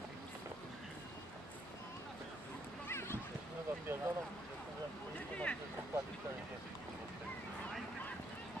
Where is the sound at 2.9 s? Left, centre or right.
Left.